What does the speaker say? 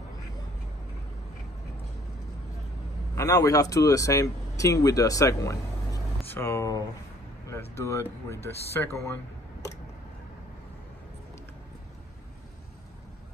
And now we have to do the same thing with the second one. So let's do it with the second one.